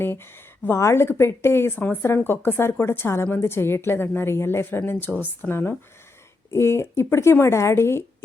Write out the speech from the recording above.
వాళ్ళకి పెట్టే ఈ సంవత్సరానికి ఒక్కసారి కూడా చాలామంది చేయట్లేదండి. నా రియల్ లైఫ్లో నేను చూస్తున్నాను. ఇప్పటికీ మా డాడీ.